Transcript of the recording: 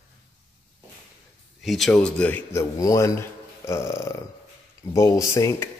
He chose the one bowl sink.